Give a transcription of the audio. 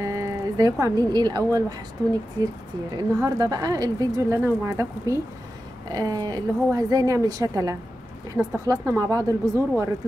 ازيكم عاملين إيه؟ الأول وحشتوني كتير كتير. النهارده بقى الفيديو اللي أنا وعدكم بيه اللي هو إزاي نعمل شتله. إحنا استخلصنا مع بعض البذور ووريت.